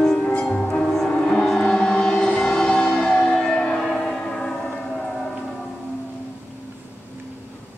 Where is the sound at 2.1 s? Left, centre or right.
Left.